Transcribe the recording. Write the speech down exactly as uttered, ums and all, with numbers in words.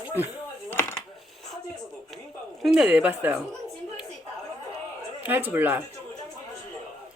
흉내 내봤어요. 할줄 몰라요.